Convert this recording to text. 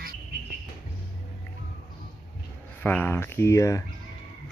Và khi.